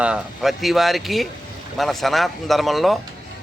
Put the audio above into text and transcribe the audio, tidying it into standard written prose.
ప్రతి వారికి మన సనాతన ధర్మంలో.